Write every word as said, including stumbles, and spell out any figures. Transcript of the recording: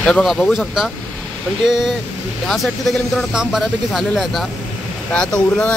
हे बघा, बघू शकता, म्हणजे ह्या साईडचे देखील मित्रांनो काम बऱ्यापैकी झालेलं आहे. आता काय आता उरलं नाही.